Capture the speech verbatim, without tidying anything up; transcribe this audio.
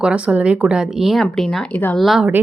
குறை சொல்லவே கூடாது. ஏன் அப்படின்னா இது அல்லாஹுடைய.